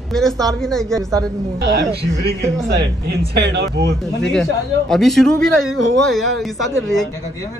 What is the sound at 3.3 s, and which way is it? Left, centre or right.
Speech, right.